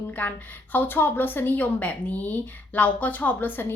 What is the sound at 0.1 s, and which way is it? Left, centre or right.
Speech, left.